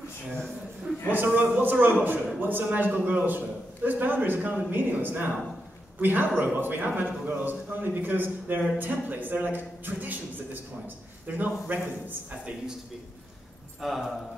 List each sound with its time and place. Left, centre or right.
1.1 s a man's voice: right
13.7 s a man's voice: centre